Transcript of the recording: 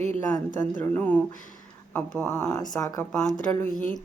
ಇಲ್ಲ ಅಂತಂದ್ರೂ ಅಬ್ಬಾ ಸಾಕಪ್ಪ. ಅದರಲ್ಲೂ ಈ.